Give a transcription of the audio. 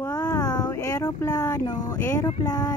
Wow, eroplano, eroplano.